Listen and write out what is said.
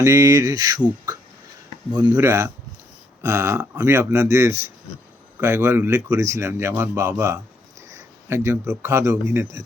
গানের সুখ। বন্ধুরা, আমি আপনাদের কয়েকবার উল্লেখ করেছিলাম যে আমার বাবা একজন প্রখ্যাত অভিনেতা।